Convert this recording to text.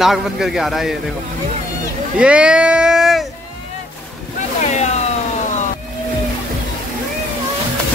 नाक बंद करके आ रहा है ये देखो ये।